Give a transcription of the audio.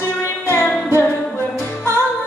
To remember we're all.